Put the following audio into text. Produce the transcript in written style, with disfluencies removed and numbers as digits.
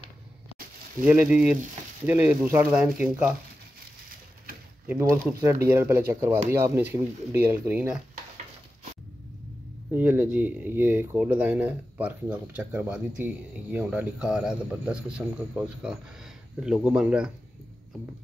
ये ले जी, ये ले दूसरा डिज़ाइन किंग का, ये भी बहुत खूबसूरत। DRL पहले चेक करवा दिया आपने, इसकी भी DRL green है। ये ले जी, ये एक और डिज़ाइन है, पार्किंग आपको चेक करवा दी थी। ये होंडा लिखा आ रहा है, ज़बरदस्त किस्म का उसका लोगो बन रहा है। अब।